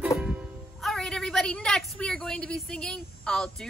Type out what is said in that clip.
All right, everybody, next we are going to be singing I'll Do